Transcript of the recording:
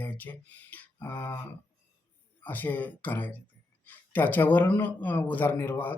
द्यायचे, असे करायचे. त्याच्यावरून उदरनिर्वाह.